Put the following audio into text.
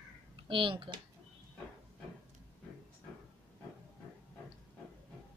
Ink.